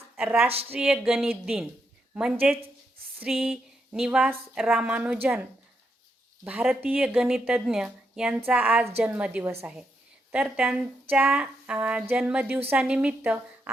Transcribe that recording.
राष्ट्रीय गणित दिन म्हणजेच श्रीनिवास रामानुजन, भारतीय गणितज्ञ यांचा आज जन्मदिवस आहे. तर त्यांच्या जन्मदिवसानिमित्त.